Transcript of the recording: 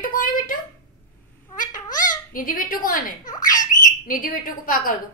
कौन है बेटू? निधि बेटू कौन है? निधि बेटू को पा कर दो।